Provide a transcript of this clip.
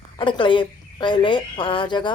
അടുക്കളയിലെ പാചക.